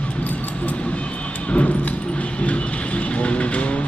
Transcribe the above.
বন্ধু।